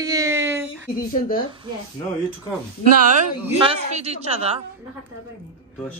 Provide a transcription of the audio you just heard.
You. No, you to come. No, first feed each other.